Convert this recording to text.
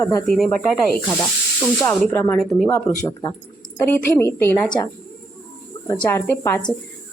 पद्धतीने बटाटा एखादा तुमच्या आवडीप्रमाणे तुम्ही वापरू शकता. तर इथे मी तेलाच्या 4 ते 5.